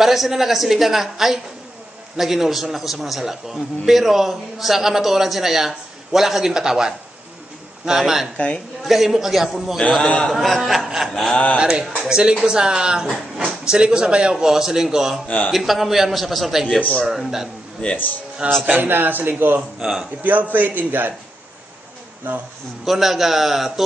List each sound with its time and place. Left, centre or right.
0.0 s a man's voice: centre
10.0 s a man's voice: left
10.3 s a man's voice: centre
11.9 s speech: centre
15.2 s a man's voice: left
15.5 s a man's voice: centre
17.8 s a man's voice: centre
18.6 s a man's voice: right
19.8 s a man's voice: centre
20.2 s a man's voice: right
22.3 s a man's voice: right
22.8 s a man's voice: centre